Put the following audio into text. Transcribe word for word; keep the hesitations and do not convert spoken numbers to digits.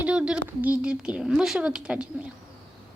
Durdurup giydirip geliyorum. Boşa vakit harcamayalım.